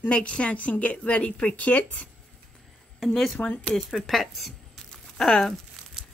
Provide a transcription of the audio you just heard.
Make Sense and Get Ready for Kids. And this one is for pets.